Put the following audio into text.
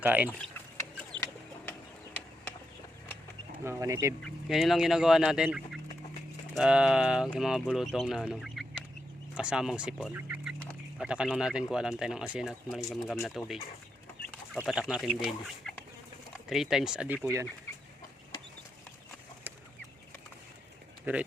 Kain. Mga kanitive. Ganyan lang ginagawa natin pag yung mga bulutong na ano, kasamang sipon. Patakan lang natin, kuha lang tayo ng asin at maligamgam na tubig. Papatak natin daily. 3 times a day po yan. Pero